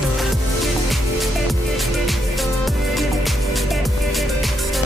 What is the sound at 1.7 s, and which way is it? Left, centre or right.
Music, centre.